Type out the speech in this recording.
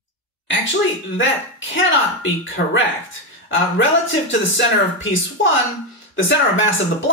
Actually, that cannot be correct. Relative to the center of piece 1, the center of mass of the